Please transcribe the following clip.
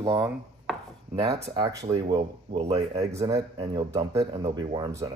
Long, gnats actually will lay eggs in it, and you'll dump it and there'll be worms in it.